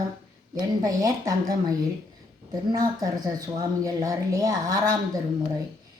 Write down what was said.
என் பெயர் தங்கமயில். திருநாவுக்கரசர் சுவாமிகள் அருளிய ஆறாம் திருமுறை.